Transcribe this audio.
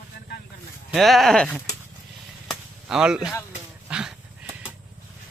হ্যাঁ, আমার।